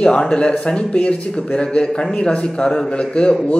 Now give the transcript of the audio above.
ஆண்டுல சனி பெயர்ச்சிக்கு பிறகு கன்னி ராசிக்காரர்களுக்கு